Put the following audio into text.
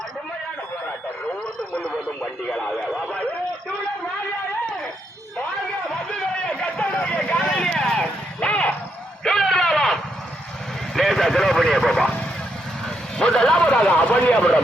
கடுமையான போராட்டம். ரோடு முழுவதும் வண்டிகளாக. வாபா, லேசா செலவு பண்ணிய பாப்பா. முதலாவதாக அவனியாபுரம்.